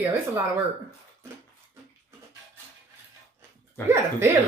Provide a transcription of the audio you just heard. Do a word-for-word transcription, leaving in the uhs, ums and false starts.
It's a lot of work. You gotta feel